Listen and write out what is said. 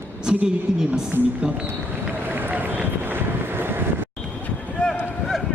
세계 1등이 맞습니까?